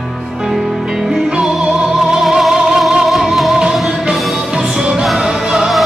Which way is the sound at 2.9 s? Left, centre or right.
Centre.